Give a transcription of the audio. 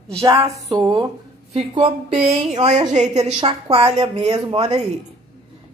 Já assou, ficou bem, olha, gente, ele chacoalha mesmo, olha aí.